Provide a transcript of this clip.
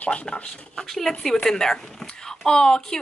whatnot. Actually, let's see what's in there. Oh, cute.